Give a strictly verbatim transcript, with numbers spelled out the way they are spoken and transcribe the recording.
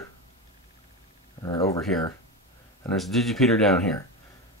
Or over here. And there's a digipeater down here.